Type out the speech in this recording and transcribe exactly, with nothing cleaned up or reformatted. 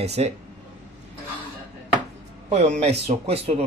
Poi ho messo questo.